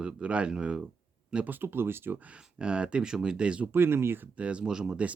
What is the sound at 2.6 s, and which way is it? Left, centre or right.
Speech, centre.